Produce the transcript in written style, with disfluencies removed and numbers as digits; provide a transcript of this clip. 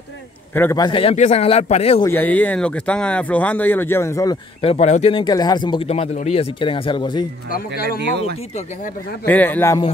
Pero lo que pasa es que allá empiezan a jalar parejo y ahí en lo que están aflojando ahí los llevan solo. Pero para eso tienen que alejarse un poquito más de la orilla si quieren hacer algo así. Vamos a quedar los más justitos que esa persona. Mire, las mujeres.